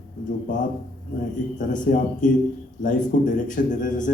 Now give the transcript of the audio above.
जो बाप एक तरह से आपके लाइफ को डायरेक्शन देता है, जैसे।